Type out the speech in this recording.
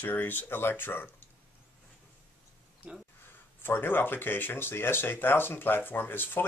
Series electrode. For new applications, the S8000 platform is fully